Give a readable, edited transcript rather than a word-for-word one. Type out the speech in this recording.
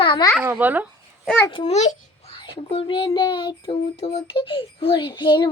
মামা। হ্যাঁ, বলো। তুমি করবে না, তুমি তোমাকে ধরে ফেলবো।